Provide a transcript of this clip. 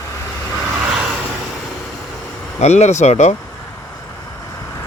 നല്ല രസമാണ് കേട്ടോ.